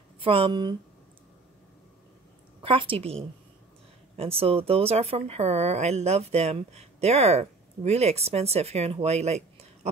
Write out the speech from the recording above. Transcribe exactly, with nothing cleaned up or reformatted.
From Crafty Bean. And so those are from her. I love them. They are really expensive here in Hawaii. Like a